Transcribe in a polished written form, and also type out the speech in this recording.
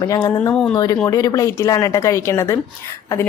അപ്പോൾ ഞങ്ങൾ നിന്ന് മൂന്നുപേരും കൂടി ഒരു പ്ലേറ്റിലാണ് കേട്ടോ കഴിക്കണത്. അതിന്.